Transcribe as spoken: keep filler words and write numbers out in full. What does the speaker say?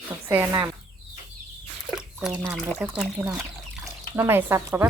ต้องแช่น้ำ แช่น้ำไปสักก่อนพี่น้อง หน่อไม้สับก็